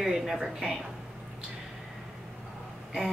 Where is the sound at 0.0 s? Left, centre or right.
Centre.